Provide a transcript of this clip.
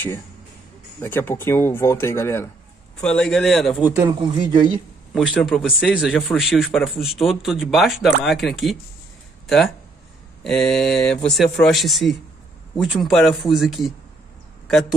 Daqui a pouquinho eu volto aí, galera. Fala aí, galera, voltando com o vídeo aí, mostrando pra vocês, eu já afrouxei os parafusos todos, tô debaixo da máquina aqui, tá? Você afrouxa esse último parafuso aqui, 14.